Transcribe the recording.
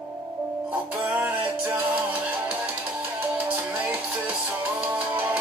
We'll burn it down to make this all.